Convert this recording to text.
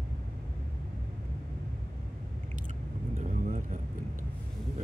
I wonder how that happened. I think